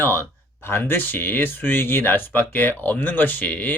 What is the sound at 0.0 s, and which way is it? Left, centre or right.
Speech, left.